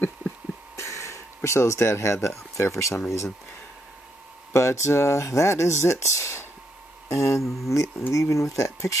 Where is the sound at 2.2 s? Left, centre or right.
Left.